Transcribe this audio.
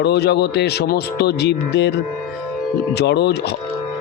জগতে সমস্ত জীবদের জড়।